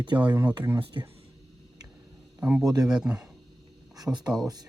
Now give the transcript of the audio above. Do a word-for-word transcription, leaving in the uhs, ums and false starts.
Витягую внутрішності. Там буде видно, що сталося.